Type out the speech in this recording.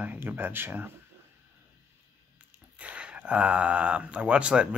You betcha. I watched that